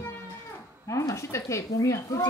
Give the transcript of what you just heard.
아, 맛있다, 케이크. 봄이야.